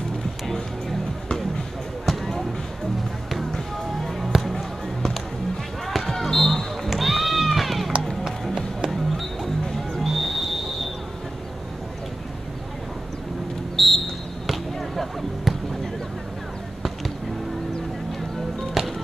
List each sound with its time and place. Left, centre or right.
0.5 s music: centre
2.0 s basketball bounce: centre
3.3 s music: centre
5.9 s basketball bounce: centre
8.9 s music: centre
10.0 s music: centre
13.7 s a sound: centre
14.5 s basketball bounce: centre
18.8 s music: centre